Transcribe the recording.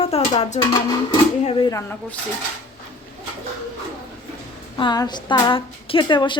তার জন্য আমি এভাবেই রান্না করছি। আর তারা খেতে বসে।